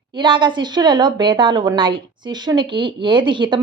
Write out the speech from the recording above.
ఇలాగ శిష్యులలో భేదాలు ఉన్నాయి. శిష్యునికి ఏది హితం.